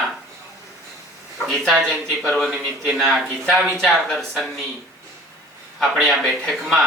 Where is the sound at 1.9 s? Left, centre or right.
Centre.